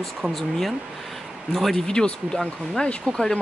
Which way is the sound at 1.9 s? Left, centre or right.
Left.